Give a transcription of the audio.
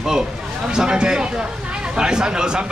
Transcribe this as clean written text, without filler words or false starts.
好，啥物买？来三盒300。